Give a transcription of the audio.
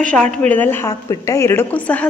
Short ವಿಡಿಯೋದಲ್ಲಿ ಹಾಕ್ಬಿಟ್ಟೆ. ಎರಡಕ್ಕೂ ಸಹ.